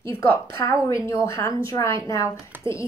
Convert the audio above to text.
You've got power in your hands right now that you